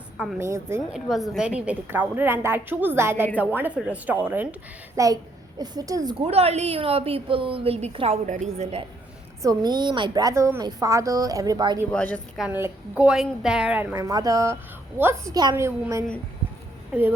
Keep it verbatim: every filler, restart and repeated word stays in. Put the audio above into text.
Amazing. It was very very crowded, and that shows that that's a wonderful restaurant. Like if it is good only, you know, people will be crowded, isn't it? So me, my brother, my father, everybody was just kind of like going there, and my mother was the camera woman. We